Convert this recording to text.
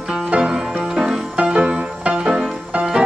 (no speech)